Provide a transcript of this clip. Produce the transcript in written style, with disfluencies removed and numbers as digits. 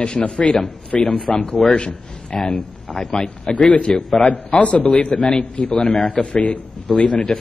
Of freedom, freedom from coercion. And I might agree with you, but I also believe that many people in America believe in a different